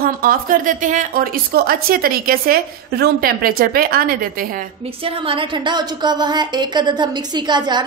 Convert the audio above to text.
हम ऑफ कर देते हैं और इसको अच्छे तरीके से रूम टेम्परेचर पे आने देते हैं। मिक्सचर हमारा ठंडा हो चुका हुआ है। एक अदद हम मिक्सी का जार।